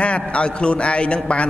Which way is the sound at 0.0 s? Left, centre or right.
Left.